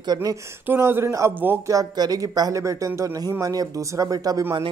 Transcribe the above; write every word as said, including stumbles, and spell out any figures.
करनी। तो नाज़रीन अब वो क्या करेगी, पहले बेटे ने तो नहीं मानी, अब दूसरा बेटा भी मानेगा।